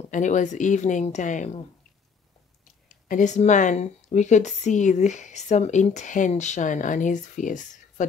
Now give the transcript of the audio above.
And it was evening time. And this man, we could see some intention on his face for